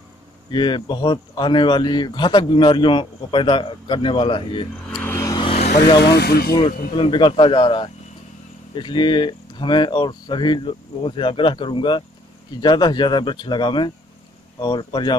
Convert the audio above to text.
ये बहुत आने वाली घातक बीमारियों को पैदा करने वाला है। ये पर्यावरण बिल्कुल संतुलन बिगड़ता जा रहा है। इसलिए हमें और सभी लोगों से आग्रह करूंगा कि ज़्यादा से ज़्यादा वृक्ष लगावें और पर्यावरण।